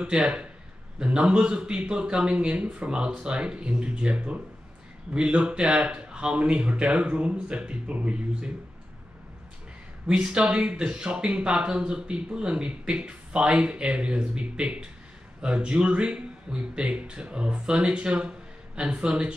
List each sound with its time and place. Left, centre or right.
0.0 s speech: right
10.0 s speech: centre